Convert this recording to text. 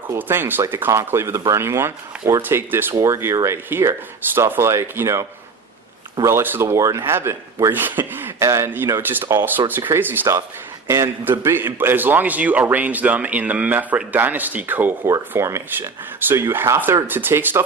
Cool things like the Conclave of the Burning One, or take this war gear right here. Stuff like, you know, Relics of the War in Heaven, where you, and you know, just all sorts of crazy stuff. And as long as you arrange them in the Mephrit Dynasty cohort formation. So you have to take stuff.